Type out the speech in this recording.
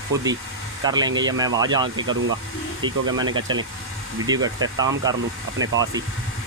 खुद ही कर लेंगे या मैं वहाँ जा के करूँगा। ठीक हो गया, मैंने कहा चलें वीडियो का इख्तिताम कर लूँ अपने पास ही।